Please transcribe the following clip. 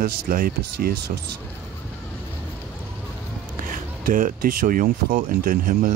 Leibes, Jesus, der dich, o Jungfrau, in den Himmel.